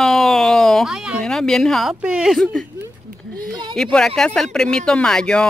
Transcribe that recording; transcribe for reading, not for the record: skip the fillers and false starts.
Mira, bien happy. Y por acá está el primito mayor.